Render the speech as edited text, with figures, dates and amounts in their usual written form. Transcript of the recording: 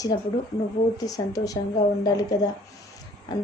ఇచ్చినప్పుడు నువ్వు పూర్తి సంతోషంగా ఉండాలి కదా.